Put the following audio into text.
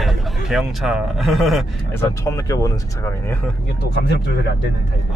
대형차에서 처음 느껴보는 승차감이네요. 이게 또 감쇄력 조절이 안 되는 타입.